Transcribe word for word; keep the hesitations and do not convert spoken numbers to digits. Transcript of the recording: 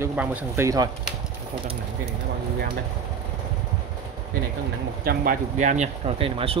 Có ba mươi xăng ti mét thôi. Coi cân nặng cây này nó bao nhiêu gram đây. Cây này cân nặng một trăm ba mươi gam nha. Rồi cây này mã số.